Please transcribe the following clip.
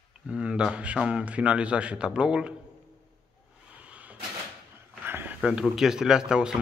Da, și am finalizat și tabloul. Pentru chestiile astea o să